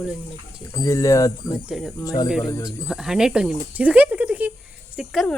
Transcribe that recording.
ಜಿಲ್ಲೆ. ಮತ್ತೆ ಮಂಡೆಡ್ ಒಂಜಿ, ಹಣೆಟ್ ಒಂಜಿ ಮುಚ್ಚಿ. ಇದಕ್ಕೆ ಸ್ಟಿಕ್ಕರ್.